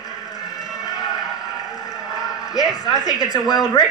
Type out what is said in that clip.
Yes, I think it's a world record.